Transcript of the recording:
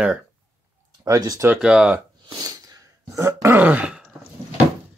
There. I just took